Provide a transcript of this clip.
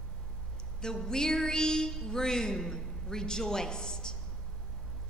The weary room rejoiced.